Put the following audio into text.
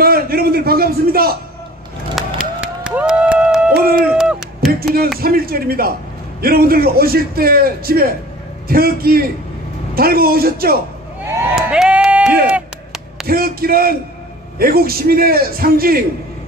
여러분들 반갑습니다. 오늘 100주년 3.1절입니다. 여러분들 오실 때 집에 태극기 달고 오셨죠? 네. 예. 태극기는 애국 시민의 상징.